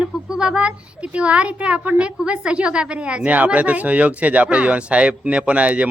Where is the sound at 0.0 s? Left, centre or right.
Centre.